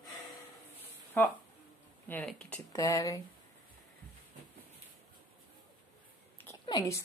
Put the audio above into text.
Ha, gyere egy kicsit erre. Meg is.